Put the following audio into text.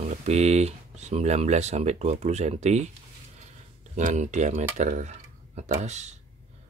Lebih 19 sampai 20 cm dengan diameter atas.